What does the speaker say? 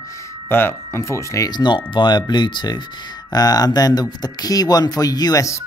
but unfortunately it's not via Bluetooth. And then the key one for USB.